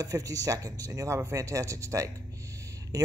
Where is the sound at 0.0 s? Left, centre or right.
Right.